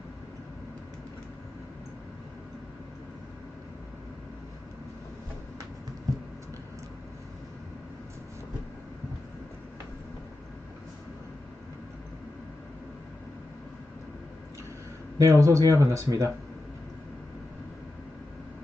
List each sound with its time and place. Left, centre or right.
15.2 s speech: right